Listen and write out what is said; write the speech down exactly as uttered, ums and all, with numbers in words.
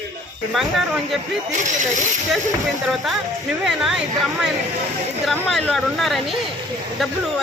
బంగారం అని చెప్పి తీసుకెళ్ళారు. స్టేషన్కి పోయిన తర్వాత నువ్వేనా ఇద్దరు అమ్మాయిలు ఇద్దరు అమ్మాయిలు ఆడు ఉన్నారని డబ్బులు.